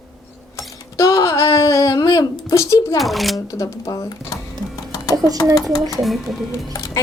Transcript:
То ми почти правильно туди попали. Я хочу на цю машину подивитися.